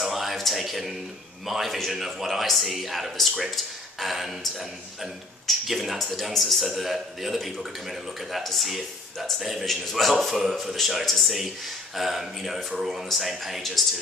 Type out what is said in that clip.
So I've taken my vision of what I see out of the script and given that to the dancers so that the other people could come in and look at that to see if that's their vision as well for the show, to see you know, if we're all on the same page as